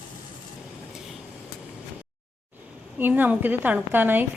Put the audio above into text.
ഇനി നമുക്കിത് തണുക്കാനായി.